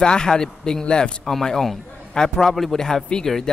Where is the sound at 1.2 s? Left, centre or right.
Centre.